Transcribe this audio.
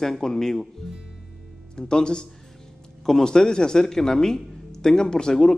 Sean conmigo. Entonces, como ustedes se acerquen a mí, tengan por seguro.